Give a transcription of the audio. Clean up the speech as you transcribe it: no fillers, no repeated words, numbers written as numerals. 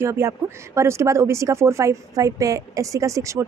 हूँ अभी आपको। पर उसके बाद OBC का 455 पे, SC का 640।